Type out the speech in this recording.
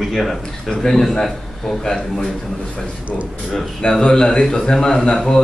Υπουργέ Ανάπτυξης. Τέλος. Να πω κάτι μόνο για το θέμα του ασφαλιστικού. Να δω δηλαδή το θέμα, να πω.